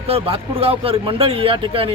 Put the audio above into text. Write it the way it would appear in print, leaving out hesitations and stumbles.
भातकुडगावकर मंडळी या ठिकाणी.